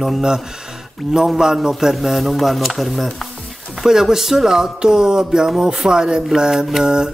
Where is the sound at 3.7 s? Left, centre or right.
Centre.